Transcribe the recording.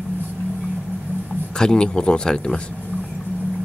仮に保存されてます。